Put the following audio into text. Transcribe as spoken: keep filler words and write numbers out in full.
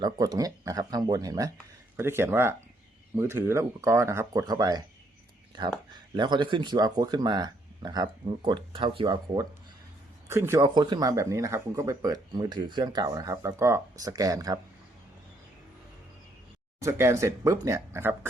แล้วกดตรงนี้นะครับ ข้างบนเห็นไหมเขาจะเขียนว่า มือถือและอุปกรณ์นะครับ กดเข้าไป ครับ แล้วเขาจะขึ้น คิว อาร์ code ขึ้นมานะครับกดเข้า คิว อาร์ code ขึ้น คิว อาร์ code ขึ้นมาแบบนี้นะครับ คุณก็ไปเปิดมือถือเครื่องเก่านะครับ แล้วก็สแกนครับ สแกนเสร็จปุ๊บเนี่ยนะครับ